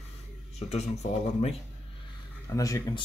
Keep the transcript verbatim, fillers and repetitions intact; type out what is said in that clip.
so it doesn't fall on me. And as you can